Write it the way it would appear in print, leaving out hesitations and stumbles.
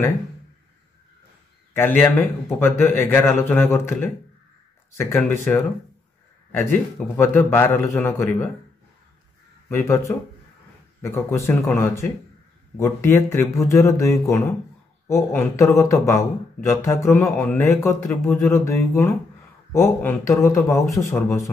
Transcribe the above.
କାଲି ଆମେ ଉପପାଦ୍ୟ 11 ଆଲୋଚନା କରିଥିଲେ ସେକେଣ୍ଡ ବିଷୟର, ଆଜି ଉପପାଦ୍ୟ 12 ଆଲୋଚନା କରିବା। ବୁଝିପାରୁଛ? ଦେଖ, କ୍ୱେଶ୍ଚିନ୍ କ'ଣ ଅଛି? ଗୋଟିଏ ତ୍ରିଭୁଜର ଦୁଇ କୋଣ ଓ ଅନ୍ତର୍ଗତ ବାହୁ ଯଥାକ୍ରମେ ଅନେକ ତ୍ରିଭୁଜର ଦୁଇ କୋଣ ଓ ଅନ୍ତର୍ଗତ ବାହୁ ସହ ସର୍ବସମ।